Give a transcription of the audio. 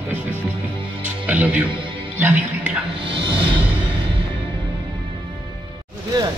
I love you. Love you, Vikram.